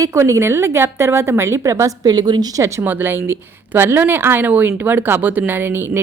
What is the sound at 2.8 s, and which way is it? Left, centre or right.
Speech, right.